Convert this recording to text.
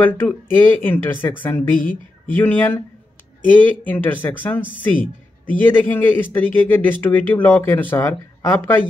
Equal to A intersection B union A intersection C। तो ये देखेंगे इस तरीके के डिस्ट्रीब्यूटिव लॉ के अनुसार आपका।